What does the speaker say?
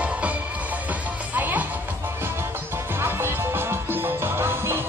Ayah? Mati. Mati.